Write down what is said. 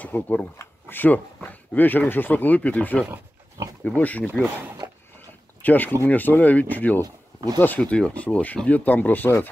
Сухой корм. Все. Вечером еще столько выпьет, и все. И больше не пьет. Чашку мне оставляю, видите, что делает. Вытаскивает ее, сволочь. Где там бросает.